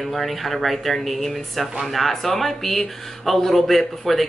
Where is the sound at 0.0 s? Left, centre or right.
Centre.